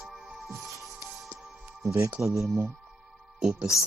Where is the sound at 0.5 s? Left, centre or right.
Right.